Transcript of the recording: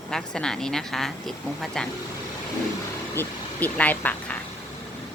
ลักษณะนี้นะคะ ติดมุมพระจันทร์ ปิดลายปักค่ะ